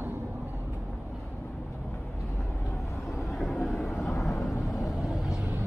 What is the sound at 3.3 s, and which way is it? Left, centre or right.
Vehicle, centre.